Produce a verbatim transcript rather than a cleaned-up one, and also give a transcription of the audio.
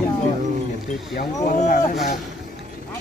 Từ chiếu qua là.